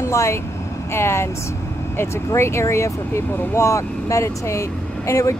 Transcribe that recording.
Sunlight, and it's a great area for people to walk, meditate, and it would